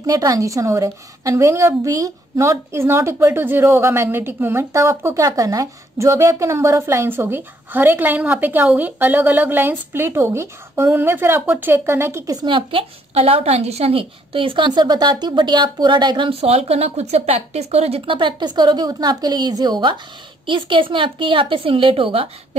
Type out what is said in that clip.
कितने ट्रांजिशन हो रहे हैं। And when your B not is not equal to zero होगा मैग्नेटिक मोमेंट, तब आपको क्या करना है, जो भी आपके number of lines होगी, हर एक लाइन वहां पे क्या होगी, अलग अलग लाइन स्प्लिट होगी और उनमें फिर आपको चेक करना है कि किसमें आपके अलाउ ट्रांजिशन है। तो इसका आंसर बताती हूँ, बट ये आप पूरा डायग्राम सॉल्व करना, खुद से प्रैक्टिस करो, जितना प्रैक्टिस करोगे उतना आपके लिए ईजी होगा। इस केस में आपके यहाँ पे सिंगलेट होगा।